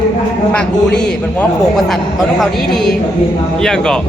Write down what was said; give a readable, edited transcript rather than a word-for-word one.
มักบูลลี่ มันหัวโขกว่าซั่น เขาต้องเขาดีดี อิหยังเกาะ